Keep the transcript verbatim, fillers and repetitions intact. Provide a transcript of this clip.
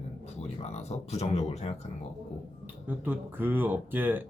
부분이 많아서 부정적으로 생각하는 것 같고. 그리고 또 그 업계.